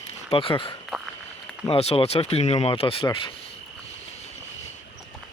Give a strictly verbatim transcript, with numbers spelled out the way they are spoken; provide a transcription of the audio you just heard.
Bakak. Nasıl olacak bilmiyorum arkadaşlar.